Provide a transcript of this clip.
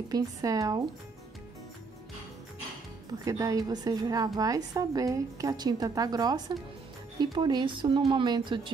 Pincel, porque daí você já vai saber que a tinta tá grossa e por isso no momento